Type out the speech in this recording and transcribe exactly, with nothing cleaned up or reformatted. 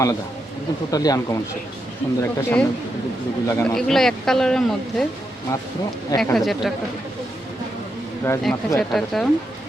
আলাদা, একদম totally uncommon shape, সুন্দর একটা Okay. সামনে লোগো লাগানো আছে। এগুলো এক কালারের মধ্যে। মাত্র এক হাজার টাকা। এক হাজার প্রাইস মাত্র এক হাজার টাকা।